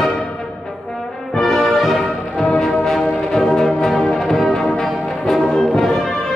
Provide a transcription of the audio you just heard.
(no speech)